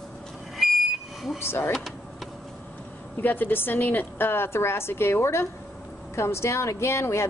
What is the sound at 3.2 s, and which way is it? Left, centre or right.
A woman's voice, left.